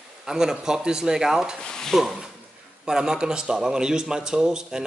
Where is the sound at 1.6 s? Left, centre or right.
Centre.